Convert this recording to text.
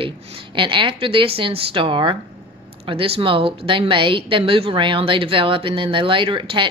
And after this instar, or this molt, they mate, they move around, they develop, and then they later attach